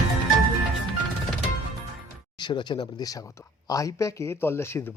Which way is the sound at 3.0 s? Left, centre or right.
Left.